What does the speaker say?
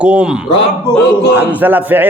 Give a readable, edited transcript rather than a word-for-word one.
রব্বুকুম। আনজালা ফি'ল।